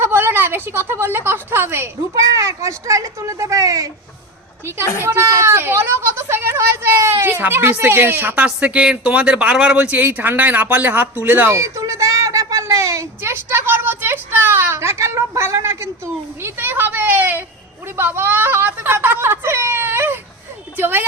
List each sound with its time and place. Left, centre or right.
0.0 s a woman's voice: right
2.4 s speech: right
5.0 s speech: right
8.4 s speech: centre; by 15.9 s right
16.4 s a woman's voice: right